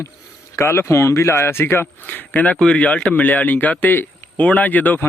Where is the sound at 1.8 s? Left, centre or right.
Left.